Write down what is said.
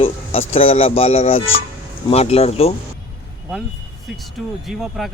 అస్త్రగల బాలరాజ్ మాట్లాడుతూ 162 జీవో ప్రకారం.